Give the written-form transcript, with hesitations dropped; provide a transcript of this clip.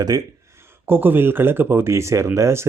கொக்குவில் கிழக்கு பகுதியைச் சேர்ந்த.